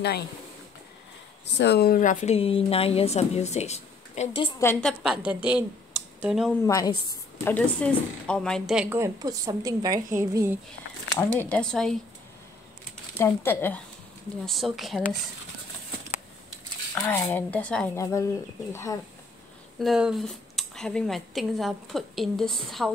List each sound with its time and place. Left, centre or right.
1.4 s a woman's voice: left
4.4 s speech: centre
5.0 s speech: centre
6.6 s a woman's voice: centre
11.1 s speech: centre
13.2 s speech: centre
16.9 s speech: centre
19.8 s speech: centre